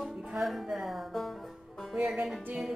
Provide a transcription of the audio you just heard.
Because of them. We are going to do the